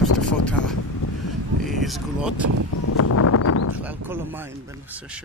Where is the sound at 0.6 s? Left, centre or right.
Left.